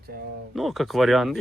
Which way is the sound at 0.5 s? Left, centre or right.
Centre.